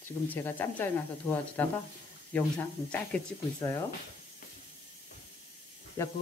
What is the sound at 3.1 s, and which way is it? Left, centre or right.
Speech, centre.